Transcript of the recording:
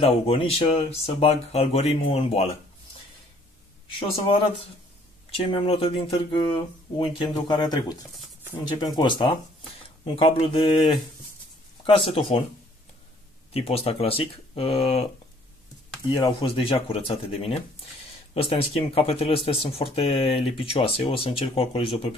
Dau o gonișă să bag algoritmul în boală. Și o să vă arăt ce mi-am luat din târg weekendul care a trecut. Începem cu ăsta, un cablu de casetofon, tipul ăsta clasic. Ele au fost deja curățate de mine. Astea, în schimb, capetele astea sunt foarte lipicioase. O să încerc cu alcool izopropilic.